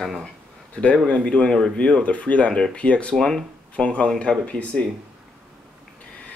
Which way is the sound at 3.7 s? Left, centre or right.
Left.